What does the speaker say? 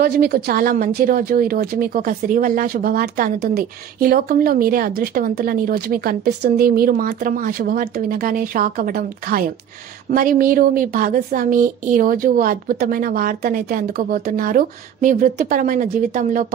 రోజు మీకు చాలా మంచి రోజు. ఈ రోజు మీకు ఒక స్త్రీ వల్ల శుభవార్త అందుతుంది. ఈ లోకంలో మీరే అదృష్టవంతులని ఈ రోజు మీకు అనిపిస్తుంది. మీరు మాత్రం ఆ శుభవార్త వినగానే షాక్ అవ్వడం ఖాయం. మరి మీరు మీ భాగస్వామి ఈ రోజు ఓ అద్భుతమైన వార్తనైతే అందుకోబోతున్నారు. మీ వృత్తిపరమైన జీవితంలో.